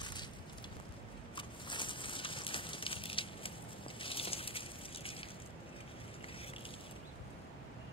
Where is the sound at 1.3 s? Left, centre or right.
Centre.